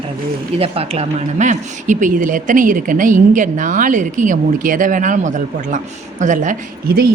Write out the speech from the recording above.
இதை பார்க்கலாமா நம்ம? இப்போ இதில் எத்தனை இருக்குன்னா இங்கே 4 இருக்குது, இங்கே 3. எதை வேணாலும் முதல்ல போடலாம். முதல்ல இதை.